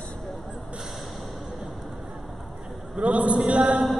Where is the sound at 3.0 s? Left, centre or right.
Right.